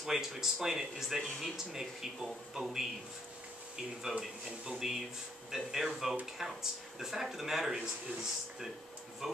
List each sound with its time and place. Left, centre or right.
0.0 s speech: centre
4.6 s speech: centre